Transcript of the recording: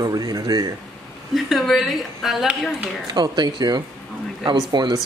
Regina D. Really? I love your hair. Oh, thank you. Oh my goodness. I was born this